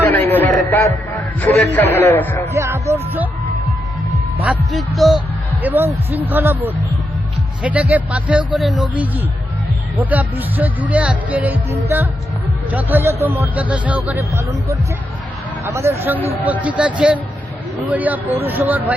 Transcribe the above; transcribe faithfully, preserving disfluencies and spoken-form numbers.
জানাই মোবারকবাদ, শুভেচ্ছা, ভালোবাসা। যে আদর্শ, ভ্রাতৃত্ব এবং শৃঙ্খলাবোধ, সেটাকে পাথেয় করে নবীজি গোটা বিশ্ব জুড়ে আজকের এই দিনটা যথাযথ মর্যাদা সহকারে পালন করছে। আমাদের সঙ্গে উপস্থিত আছেন উলুবেড়িয়া পৌরসভার।